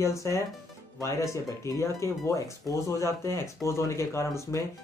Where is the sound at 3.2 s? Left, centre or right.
Left.